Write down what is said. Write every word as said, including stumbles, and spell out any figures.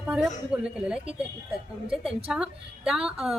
बोलणं केलेलं आहे की ते ते- म्हणजे त्यांच्या त्या.